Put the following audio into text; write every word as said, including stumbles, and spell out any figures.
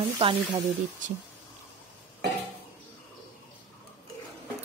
আমি পানি ঢালিয়ে দিচ্ছি।